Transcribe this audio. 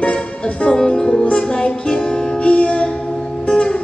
A phone call's like it here.